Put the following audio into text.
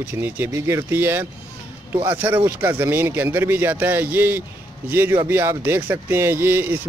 कुछ नीचे भी गिरती है, तो असर उसका ज़मीन के अंदर भी जाता है। ये जो अभी आप देख सकते हैं, ये इस।